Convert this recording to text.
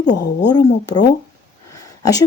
Поговоримо про. А що